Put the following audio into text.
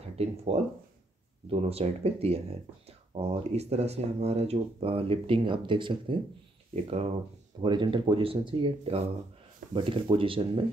13 fall दोनों side पे दिया है। और इस तरह से हमारा जो लिफ्टिंग आप देख सकते हैं, एक हॉरिजॉन्टल पोजीशन से ये वर्टिकल पोजीशन में।